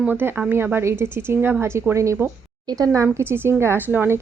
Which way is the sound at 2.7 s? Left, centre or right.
Right.